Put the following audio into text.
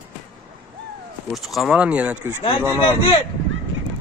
Borsu kamera niye net gözükmüyor anlamadım.